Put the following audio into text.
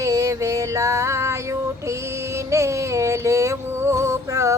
વેલા ઉઠીને લેવું.